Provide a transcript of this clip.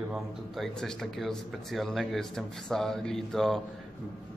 Mam tutaj coś takiego specjalnego. Jestem w sali do